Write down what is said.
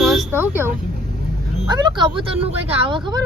મસ્ત હું કેવું, આ પેલું કબૂતરનું કંઈક આવે ખબર?